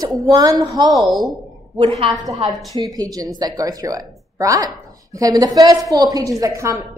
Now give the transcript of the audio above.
One hole would have to have two pigeons that go through it, right? Okay, I mean, the first four pigeons that come